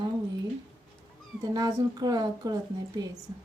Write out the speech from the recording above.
होईल. त्यांना अजून कळत नाही प्यायचं.